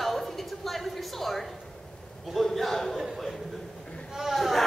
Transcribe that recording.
If you get to play with your sword. Well, yeah, I love playing with it.